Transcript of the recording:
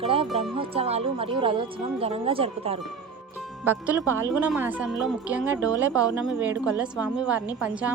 ఇక్కడ బ్రహ్మోత్సవాలు మరియు రథోత్సవం ఘనంగా జరుపుతారు. భక్తులు పాల్గొన మాసంలో ముఖ్యంగా డోలే పౌర్ణమి వేడుకల్లో స్వామివారిని.